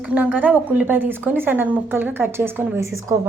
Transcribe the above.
కదా, ఒక ఉల్లిపాయ తీసుకొని సన్న ముక్కలుగా కట్ చేసుకొని వేసేసుకోవాలి.